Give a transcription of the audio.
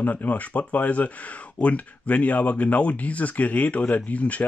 Sondern immer spotweise. Und wenn ihr aber genau dieses Gerät oder diesen